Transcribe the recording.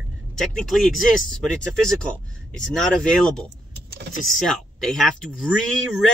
Technically exists, but it's a physical. It's not available to sell. They have to re-register.